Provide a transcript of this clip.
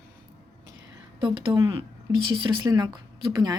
Тобто більшість рослинок зупиняється.